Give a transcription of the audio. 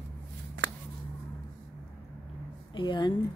Ayan.